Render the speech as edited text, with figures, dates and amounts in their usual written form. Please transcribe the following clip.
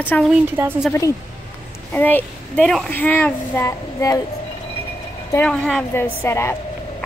It's Halloween 2017. And they don't have that, they don't have those set up.